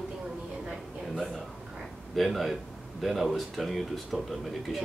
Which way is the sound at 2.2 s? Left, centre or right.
Centre.